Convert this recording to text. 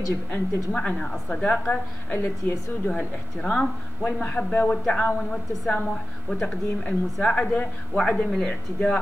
يجب أن تجمعنا الصداقة التي يسودها الاحترام والمحبة والتعاون والتسامح وتقديم المساعدة وعدم الاعتداء.